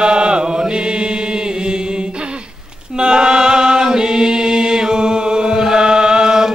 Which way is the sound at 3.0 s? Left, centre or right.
Right.